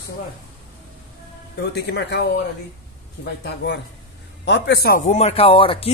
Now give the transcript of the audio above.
Eu vou ter que marcar a hora ali, que vai estar agora. Ó, pessoal, vou marcar a hora aqui.